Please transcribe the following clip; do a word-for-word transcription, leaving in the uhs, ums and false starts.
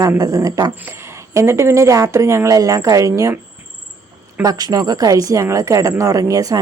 വന്നത് കേട്ടോ. എന്നിട്ട് പിന്നെ രാത്രി ഞങ്ങളെല്ലാം കഴിഞ്ഞ് ഭക്ഷണമൊക്കെ കഴിച്ച് ഞങ്ങൾ കിടന്നുറങ്ങിയ.